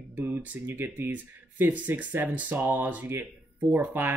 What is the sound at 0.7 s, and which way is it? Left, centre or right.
Speech, right.